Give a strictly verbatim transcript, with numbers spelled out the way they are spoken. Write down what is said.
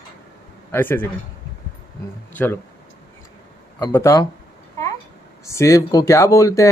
ऐसे ऐसे। चलो अब बताओ, सेब को क्या बोलते हैं?